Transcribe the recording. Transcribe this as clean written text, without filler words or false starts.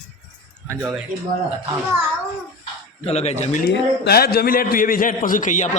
હા, જો ગાઈસ, ચલો ગાઈસ, જમી લઈએ. હા, જમી લે તું એ બી જાય, પછી ખાઈએ આપણે.